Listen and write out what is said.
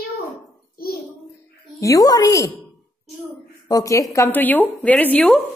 U. E. U or E? U. Okay, come to U. Where is U?